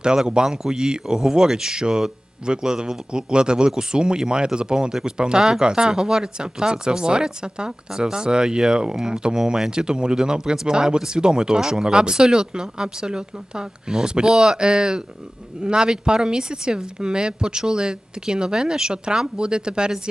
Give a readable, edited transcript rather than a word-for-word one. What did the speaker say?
Телер у банку їй говорить, що ви кладете велику суму і маєте заповнити якусь певну аплікацію. Так, говориться, так, Тобто це говориться, так. Це все є в тому моменті, тому людина, в принципі, має бути свідомою того, що вона робить. Абсолютно, так. Ну, Бо навіть пару місяців ми почули такі новини, що Трамп буде тепер.